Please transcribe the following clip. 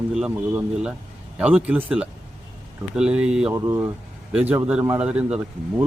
ಒಂದಿಲ್ಲ, ಮಗದೊಂದಿಲ್ಲ, ಯಾವುದೂ ಕೆಲಸ ಇಲ್ಲ. ಟೋಟಲಿ ಅವರು ಬೇಜವಾಬ್ದಾರಿ ಮಾಡೋದ್ರಿಂದ ಅದಕ್ಕೆ ಮೂಲ.